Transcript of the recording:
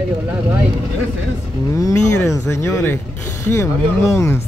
Miren, señores, qué monstruo.